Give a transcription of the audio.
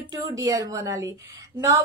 Too, dear Monali.